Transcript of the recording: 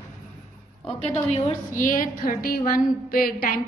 Okay, तो viewers ये 31 पे टाइम।